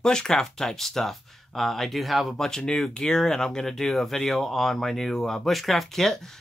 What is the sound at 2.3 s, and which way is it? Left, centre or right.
Speech, centre.